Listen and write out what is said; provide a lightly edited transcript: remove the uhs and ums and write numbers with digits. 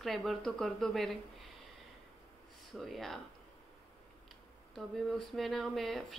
Subscriber तो कर दो मेरे। सो या तो अभी मैं उसमें ना मैं।